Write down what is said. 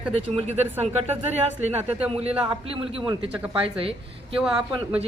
एखाद्याची मुलगी जरी संकटात जरी असली ना, तर त्या मुलीला आपली मुलगी म्हणून तिच्याकडे पाहायचं आहे किंवा आपण म्हणजे.